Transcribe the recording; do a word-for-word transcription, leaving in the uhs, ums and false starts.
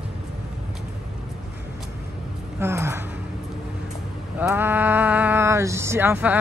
Ah, ah, je suis enfin.